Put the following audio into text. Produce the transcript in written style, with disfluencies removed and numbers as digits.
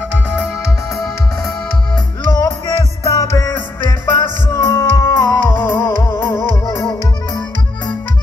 Lo que esta vez te pasó.